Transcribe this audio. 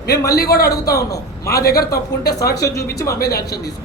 మేము మళ్ళీ కూడా అడుగుతా ఉన్నాం, మా దగ్గర తప్పు ఉంటే సాక్ష్యం చూపించి మా మీద యాక్షన్ తీసుకో.